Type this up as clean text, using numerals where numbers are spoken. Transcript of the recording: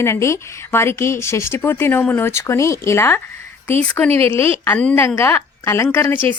అండి. వారికి షష్ఠి పూర్తి నోము నోచుకొని ఇలా తీసుకొని వెళ్ళి అందంగా అలంకరణ చేసి.